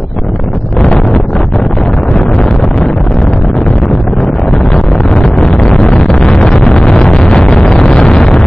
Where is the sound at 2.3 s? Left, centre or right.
Centre.